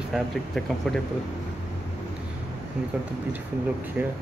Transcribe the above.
Fabric, the comfortable. You got the beautiful look here.